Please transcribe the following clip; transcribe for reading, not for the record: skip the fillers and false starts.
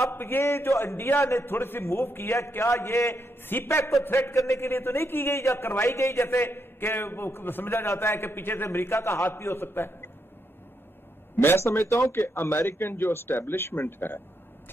अब ये जो इंडिया ने थोड़ी सी मूव किया, क्या ये सीपैक को थ्रेट करने के लिए तो नहीं की गई या करवाई गई, जैसे कि समझा जाता है कि पीछे से अमेरिका का हाथ भी हो सकता है? मैं समझता हूं कि अमेरिकन जो एस्टेब्लिशमेंट है।